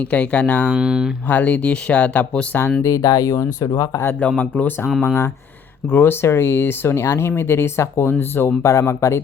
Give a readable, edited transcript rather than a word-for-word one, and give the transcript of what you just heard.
Kay kanang holiday siya, tapos Sunday dayon, so duha ka adlaw mag-close ang mga groceries. So nianhi mi diri sa Konzum para magpalit.